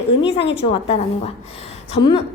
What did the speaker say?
의미상의 주어 왔다라는 거야. 전문.